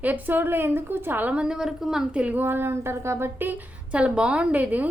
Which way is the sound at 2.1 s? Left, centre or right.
Right.